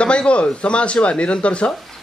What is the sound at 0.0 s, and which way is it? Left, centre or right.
A man's voice, left.